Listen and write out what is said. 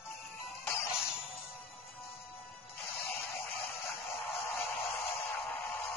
(no speech)